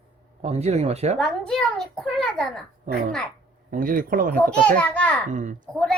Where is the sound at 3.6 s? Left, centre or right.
Right.